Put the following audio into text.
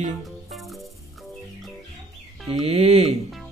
A.